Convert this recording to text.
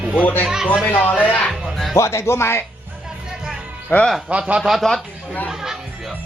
โอ้แต่งตัวไม่รอเลยอ่ะ พ่อแต่งตัวใหม่ เออถอดถอดถอดถอด